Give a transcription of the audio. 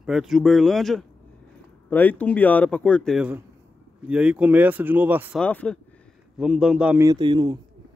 Perto de Uberlândia, para Itumbiara, para Corteva. E aí começa de novo a safra. Vamos dar andamento aí no.